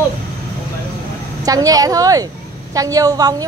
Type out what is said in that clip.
Chẳng nhẹ thôi, chẳng nhiều vòng.